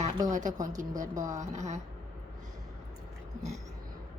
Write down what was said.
เบิ่งว่าเจ้าของกินเบิดบ่นะคะ เนี่ย